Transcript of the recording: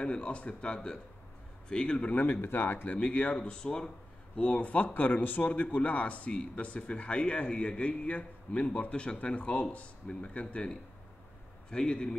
الأصلي بتاع ال data. فيجي البرنامج بتاعك لما يجي يعرض الصور، هو مفكر ان الصور دي كلها على ال C، بس في الحقيقة هي جاية من partition تاني خالص، من مكان تاني. فهي دي.